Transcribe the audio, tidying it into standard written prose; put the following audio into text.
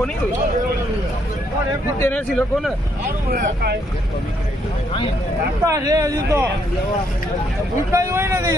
70 80 લખો ને. છે હજી તો. હોય ને.